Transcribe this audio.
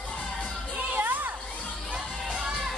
Iya.